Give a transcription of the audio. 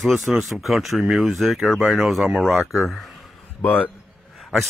Listen to some country music. Everybody knows I'm a rocker, but I